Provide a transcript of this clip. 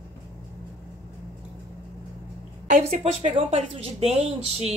Aí você pode pegar um palito de dente.